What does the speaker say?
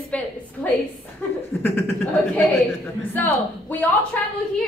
Place. Okay, so we all travel here.